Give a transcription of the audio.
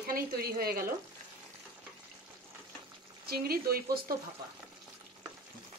এখানেই তৈরি হয়ে গেল চিংড়ি দই পোস্ত ভাপা।